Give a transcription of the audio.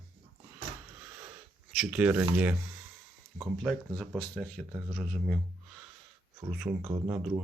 4 є комплект запасних, я так зрозумів. Форсунка одна, друга.